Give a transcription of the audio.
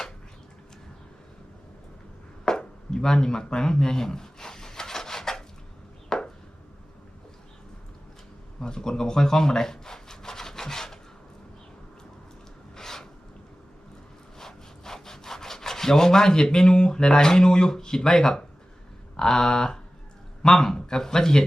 อยู่บ้านนี่หมักหนังเนื้อแห้ง ว่าสกลก็บ่ค่อยคล่องปานใด เดี๋ยวว่างๆสิเฮ็ดเมนูหลายๆเมนูอยู่คิดไว้ครับ มั่มกับว่าสิเฮ็ด